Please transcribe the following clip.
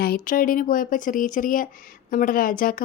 Night റൈഡിന് പോയപ്പോൾ ചെറിയ ചെറിയ നമ്മുടെ രാജാക്കന്മാർ.